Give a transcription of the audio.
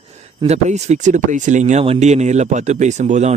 இந்த price fixed price இல்லைங்க. வண்டியை நேரில் பார்த்து பேசும்போது.